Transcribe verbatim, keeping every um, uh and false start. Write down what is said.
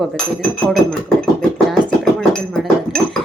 ಇದನ್ನು ಪೌಡರ್ ಮಾಡ್ಕೋಬೇಕು. ಬೇಕು ಜಾಸ್ತಿ ಪ್ರಮಾಣದಲ್ಲಿ ಮಾಡೋದಾದರೆ.